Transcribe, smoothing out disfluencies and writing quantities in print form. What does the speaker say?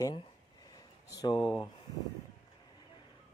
So,